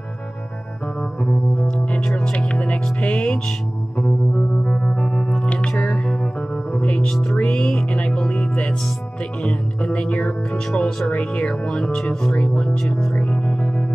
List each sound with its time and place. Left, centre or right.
1.2 s music: centre
4.6 s music: centre
5.4 s music: left
11.1 s speech: left
12.9 s speech: centre
13.2 s music: centre